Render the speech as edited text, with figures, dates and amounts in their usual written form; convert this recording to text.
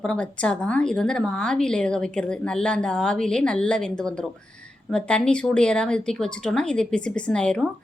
அப்புறம் வச்சாதான் இது வந்து நம்ம ஆவியில் வேக வைக்கிறது. நல்லா அந்த ஆவியிலே நல்லா வெந்து வந்துடும். நம்ம தண்ணி சூடு ஏறாமல் இது தூக்கி வச்சுட்டோம்னா இது பிசு பிசுன்னு ஆயிரும்.